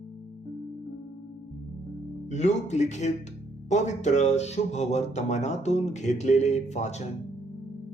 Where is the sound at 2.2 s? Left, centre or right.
Left.